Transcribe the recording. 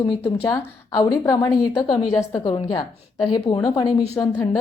तुम्ही तुमच्या आवडीप्रमाणे इथं कमी जास्त करून घ्या. तर हे पूर्णपणे मिश्रण थंड.